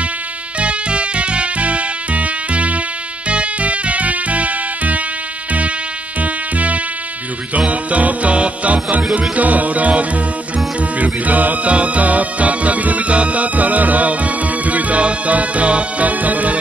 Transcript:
(no speech)